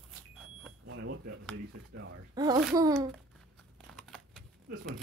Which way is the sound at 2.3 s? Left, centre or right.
Centre.